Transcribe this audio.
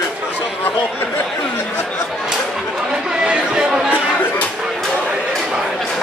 Something wrong.